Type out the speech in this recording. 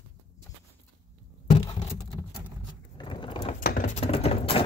(no speech)